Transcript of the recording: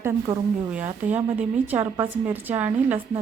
वाटण करून घेऊया. तर यामध्ये मी 4-5 मिरच्या आणि लसणाचे.